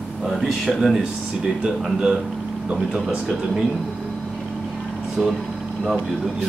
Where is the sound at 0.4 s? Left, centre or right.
Centre.